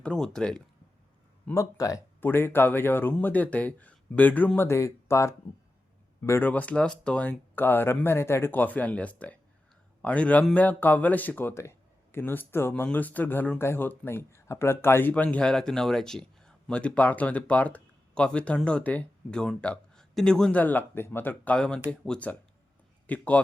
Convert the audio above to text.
पण उतरेल. मग काय, पुढे काव्य जेव्हा रूममध्ये येते, बेडरूममध्ये पार्थ बेडवर बसला असतो आणि रम्याने त्यासाठी कॉफी आणली असते आणि रम्या काव्याला शिकवते की नुसतं मंगळसूत्र घालून काय होत नाही, आपल्याला काळजी पण घ्यायला लागते नवऱ्याची. मग ती पार्थला म्हणते, पार्थ, कॉफी थंड होते, घेऊन टाक. ती निघून जायला लागते, मात्र काव्य म्हणते, उचल ती कॉफी.